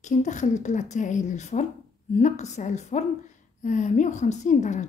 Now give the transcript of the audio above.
كي ندخل ال plat تاعي للفرن نقص على الفرن 150 درجه.